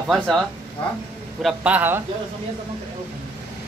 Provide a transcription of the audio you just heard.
Farsa, ¿va? ¿Ah? Pura paja, ¿va? Yo esa mierda no creo.